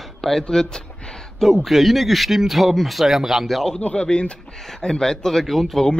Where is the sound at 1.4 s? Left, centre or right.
Centre.